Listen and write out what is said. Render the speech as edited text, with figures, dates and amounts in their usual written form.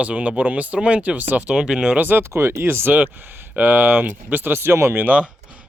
Набором інструментів, з автомобільною розеткою і з быстросъёмами на.